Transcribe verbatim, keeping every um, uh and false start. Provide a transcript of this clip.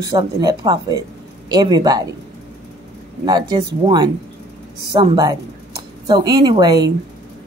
Something that profit everybody, not just one, somebody. So anyway,